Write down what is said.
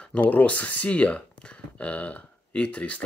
Но Россия и 300.